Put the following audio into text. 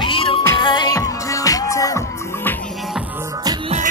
Night into eternity.